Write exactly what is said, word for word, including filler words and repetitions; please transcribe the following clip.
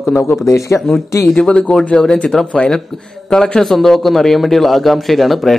നമുക്ക് പ്രതീക്ഷിക്കാം. നൂറ്റി ഇരുപത് കോടി രൂപ വരെയും ചിത്രം ഫൈനൽ കളക്ഷൻ സ്വന്തമാക്കുമെന്ന് അറിയാൻ വേണ്ടിയുള്ള ആകാംക്ഷയിലാണ് പ്രേക്ഷകർ.